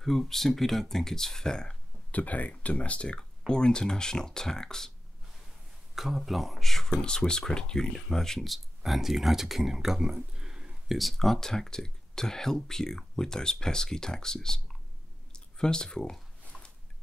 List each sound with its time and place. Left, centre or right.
0.0 s speech: centre
2.0 s speech: left; by 4.9 s centre
5.9 s speech: centre
11.0 s speech: centre
15.3 s a sound: centre